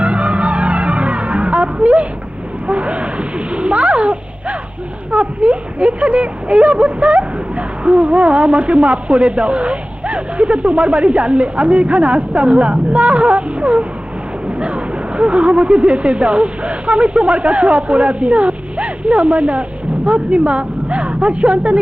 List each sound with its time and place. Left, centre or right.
0.0 s music: right
2.6 s a sound: right
5.1 s speech: right